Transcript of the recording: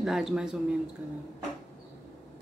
Mais ou menos, galera.